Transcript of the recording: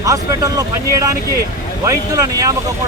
హాస్పిటల్లో పనిచేయడానికి వైద్యుల నియామకం కూడా.